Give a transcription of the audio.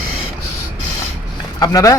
আপনারা।